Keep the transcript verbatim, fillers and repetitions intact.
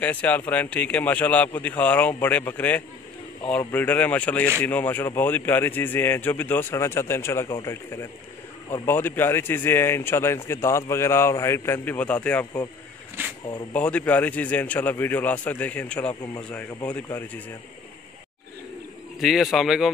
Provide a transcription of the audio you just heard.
कैसे हाल फ्रेंड? ठीक है माशाल्लाह। आपको दिखा रहा हूँ बड़े बकरे और ब्रीडर है माशाल्लाह। ये तीनों माशाल्लाह बहुत ही प्यारी चीज़ें हैं। जो भी दोस्त रहना चाहते हैं इंशाल्लाह कांटेक्ट करें और बहुत ही प्यारी चीज़ें हैं इंशाल्लाह। इसके दांत वगैरह और हाइट लेंथ भी बताते हैं आपको और बहुत ही प्यारी चीज़ें हैं इंशाल्लाह। वीडियो लास्ट तक देखें, इंशाल्लाह आपको मज़ा आएगा। बहुत ही प्यारी चीज़ें हैं जी। अस्सलाम वालेकुम।